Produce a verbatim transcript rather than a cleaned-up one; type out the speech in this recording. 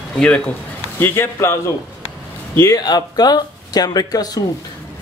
ये देखो, ये क्या है प्लाजो, ये आपका कैमरिक का सूट।